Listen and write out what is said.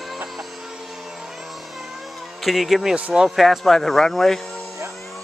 Can you give me a slow pass by the runway? Yeah.